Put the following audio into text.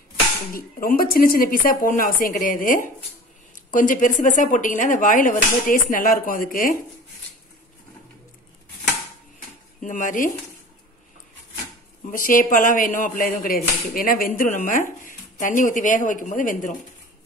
ரொம்ப சின்ன சின்ன பீஸாக போடணும்னு அவசியம் கிடையாது. கொஞ்சம் பெருசு பெருசாக போட்டிங்கன்னா அந்த வாயில் வரும்போது டேஸ்ட் நல்லாயிருக்கும். அதுக்கு இந்த மாதிரி ரொம்ப ஷேப்பாலாம் வேணும் அப்படிலாம் எதுவும் கிடையாது. இதுக்கு வேணா வெந்துடும். நம்ம தண்ணி ஊற்றி வேக வைக்கும் போது வெந்துடும்.